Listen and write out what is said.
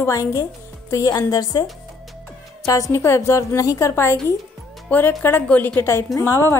डुबाएंगे तो ये अंदर से चाशनी को एब्जॉर्ब नहीं कर पाएगी और एक कड़क गोली के टाइप में मावा।